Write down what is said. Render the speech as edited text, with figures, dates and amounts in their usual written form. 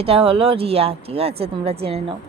এটা হলো রিয়া, ঠিক আছে, তোমরা জেনে নাও।